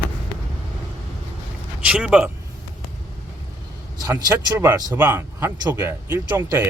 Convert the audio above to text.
7번 산채 출발 서반 한 촉에 1종대.